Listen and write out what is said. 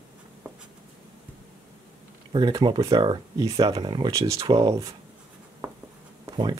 We're going to come up with our E Thevenin, which is 12.5